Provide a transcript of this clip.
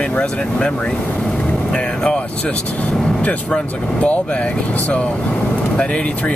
Resident memory, and oh, it's just runs like a ball bag. So that 83.